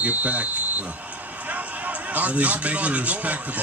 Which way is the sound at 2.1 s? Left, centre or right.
Right.